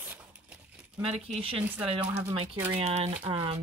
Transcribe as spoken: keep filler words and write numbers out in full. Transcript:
Medications that I don't have in my carry-on. Um,